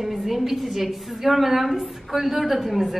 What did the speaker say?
Temizliğim bitecek. Siz görmeden biz koridoru da temizledik.